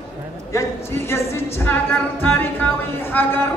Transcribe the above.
የዚች ሀገር ታሪካዊ ሀገር።